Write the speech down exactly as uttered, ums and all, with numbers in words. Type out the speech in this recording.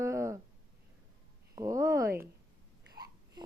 কই?